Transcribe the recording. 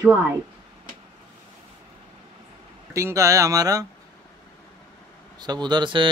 Drive. Cutting का है हमारा सब उधर से।